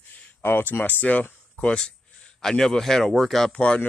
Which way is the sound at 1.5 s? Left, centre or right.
Left.